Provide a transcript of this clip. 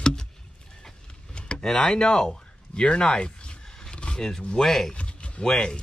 And I know your knife is way, way